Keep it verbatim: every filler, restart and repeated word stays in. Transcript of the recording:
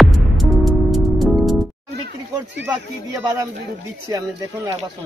বিক্রি করছি বা কি দিয়ে বাদাম দিচ্ছি আমি, দেখুন একবার।